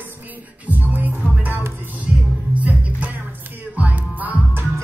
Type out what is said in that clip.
Me, 'cause you ain't coming out to shit. Except your parents, kid, like mom.